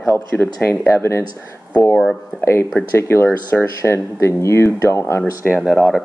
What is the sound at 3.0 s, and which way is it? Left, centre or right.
Speech, left.